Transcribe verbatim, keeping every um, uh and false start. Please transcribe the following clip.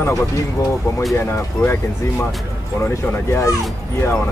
Kwa Bingo pamoja na crew yake nzima, wanaonyesha wanajali pia wana.